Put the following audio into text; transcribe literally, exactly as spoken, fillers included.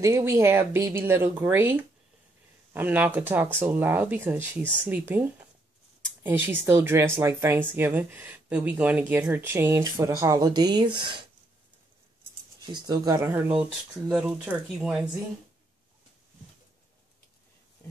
There we have baby little Gray. I'm not gonna talk so loud because she's sleeping. And she's still dressed like Thanksgiving. But we're going to get her changed for the holidays. She still got on her little, little turkey onesie.